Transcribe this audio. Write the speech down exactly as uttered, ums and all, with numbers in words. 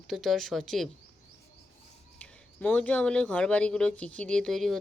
গুপ্তচর সচিব। মৌর্য আমলের ঘরবাড়িগুলো কী কী দিয়ে তৈরি হতো?